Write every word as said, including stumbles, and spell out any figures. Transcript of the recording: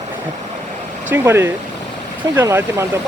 짐벌이 충전을 하지만 더.